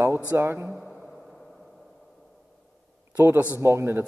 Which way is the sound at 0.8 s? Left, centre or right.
Centre.